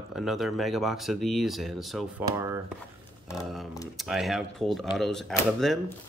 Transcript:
Another Megabox of these, and so far I have pulled autos out of them.